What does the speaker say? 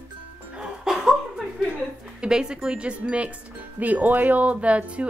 Oh my goodness. We basically just mixed the oil, the 2